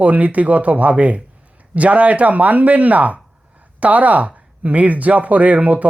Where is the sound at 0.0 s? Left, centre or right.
Right.